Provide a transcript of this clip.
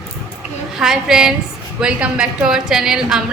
Hi friends, welcome back to our channel. আমরা